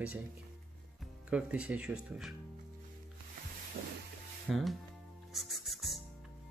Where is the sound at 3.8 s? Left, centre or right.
Right.